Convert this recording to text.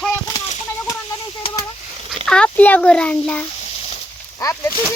कुणाच्या गुरांना न्यायचंय रे बाळा? आपल्या गुरांना. आपल्या तुझी.